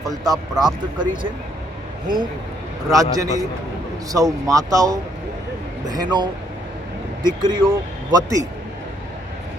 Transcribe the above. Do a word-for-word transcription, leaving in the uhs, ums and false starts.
સફળતા પ્રાપ્ત કરી છે. હું રાજ્યની સૌ માતાઓ, બહેનો, દીકરીઓ વતી.